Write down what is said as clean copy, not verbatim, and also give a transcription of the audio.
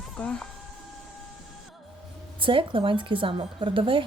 Це Клеванський замок, родове.